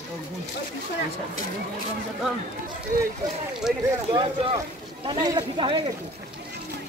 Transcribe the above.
ঠিক হয়ে গেছে।